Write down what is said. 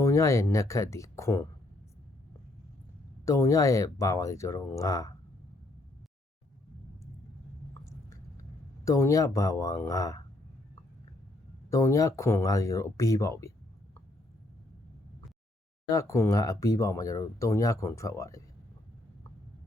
3ညရဲ့နက်ခတ်ဒီခွန်3ညရဲ့ပါဝါဒီကျွန်တော်တို့5 3ညပါဝါ5 3ညခွန်5ဒီကျွန်တော်အပြီးပေါက်ပြီ။ညခွန်5အပြီးပေါက်မှာကျွန်တော်တို့3ညခွန်ထွက်သွားတယ်ဗျ။